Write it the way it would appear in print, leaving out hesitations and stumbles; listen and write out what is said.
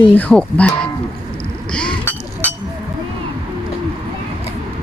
6 บาท